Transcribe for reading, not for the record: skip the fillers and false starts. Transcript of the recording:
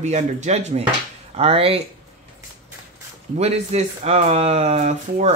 Be under judgment. All right. What is this? Four